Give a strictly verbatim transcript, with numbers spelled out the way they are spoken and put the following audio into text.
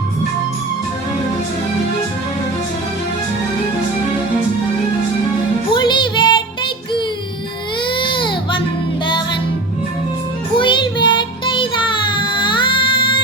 புலி வேட்டைக்கு வந்தவன் குயில் வேட்டைதான்.